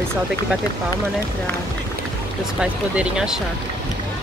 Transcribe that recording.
O pessoal tem que bater palma, né, pra os pais poderem achar.